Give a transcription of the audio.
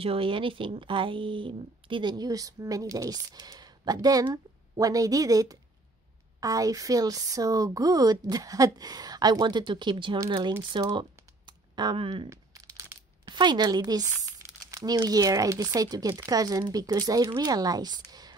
Enjoy anything I didn't use many days. But then when I did it, I feel so good that I wanted to keep journaling. So finally this new year I decided to get Cuzin because I realized